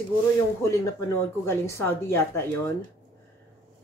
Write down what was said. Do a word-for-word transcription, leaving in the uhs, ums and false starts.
Siguro yung huling napanood ko galing Saudi yata yon.